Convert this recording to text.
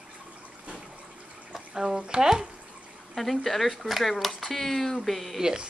Okay. I think the other screwdriver was too big. Yes.